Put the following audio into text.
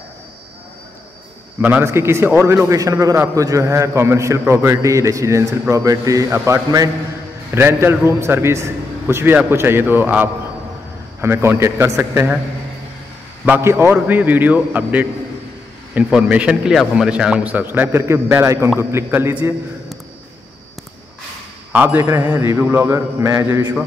बनारस के किसी और भी लोकेशन पर अगर आपको जो है commercial property, residential property, apartment, rental room service कुछ भी आपको चाहिए तो आप हमें कांटेक्ट कर सकते हैं। बाकी और भी video update information के लिए आप हमारे चैनल को सब्सक्राइब करके बेल आइकन को क्लिक कर लीजिए। आप देख रहे हैं रिव्यू ब्लॉगर, मैं अजय विश्वा।